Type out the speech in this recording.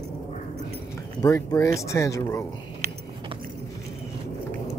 Break Bread's Tanjiro.